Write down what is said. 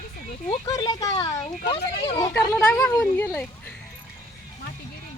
उकरलंय का? उकरलं? उकरलं नाही, वाहून गेलंय. माती गेली.